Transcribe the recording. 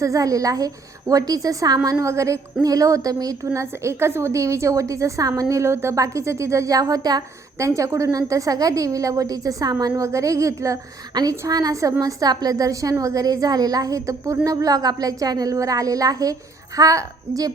झालेलं आहे. वटीचं सामान वगैरे नेलं होतं मी इथूनच, एकच देवीच्या वटीचं सामान नेलं होतं. बाकीचं तिथं ज्या होत्या त्यांच्याकडून नंतर सगळ्या देवीला वटीचं सामान वगैरे घेतलं आणि छान असं मस्त आपलं दर्शन वगैरे झालेलं आहे. तर पूर्ण ब्लॉग आपल्या चॅनलवर आलेला आहे. हा जे.